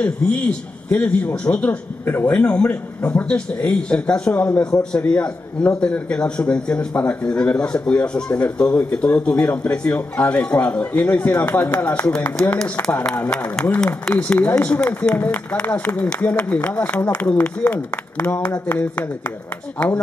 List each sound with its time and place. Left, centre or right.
0.0 s a man's voice: centre